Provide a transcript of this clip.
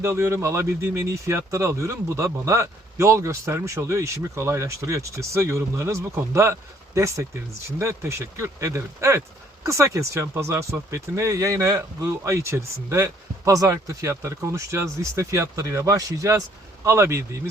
Alıyorum. Alabildiğim en iyi fiyatları alıyorum. Bu da bana yol göstermiş oluyor. İşimi kolaylaştırıyor açıkçası. Yorumlarınız bu konuda, destekleriniz için de teşekkür ederim. Evet, kısa keseceğim pazar sohbetini. Yine bu ay içerisinde pazarlıklı fiyatları konuşacağız. Liste fiyatlarıyla başlayacağız. Alabildiğimiz